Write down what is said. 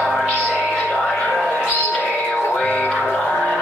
Safe, I'd rather stay awake.